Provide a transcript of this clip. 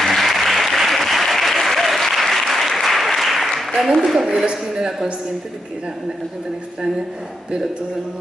Realmente cuando yo la escribí no era consciente de que era una canción tan extraña, pero todo el mundo.